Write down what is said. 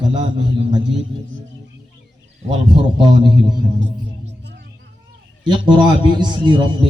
কালামিহিল মাজিদ ওয়াল ফুরকানিহিল Hamid. ইকরা বিইসমি।